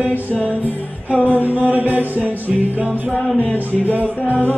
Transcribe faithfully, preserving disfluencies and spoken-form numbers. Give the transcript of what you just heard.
Motivation, oh motivation, she comes round and she goes down.